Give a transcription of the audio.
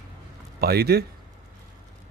Beide?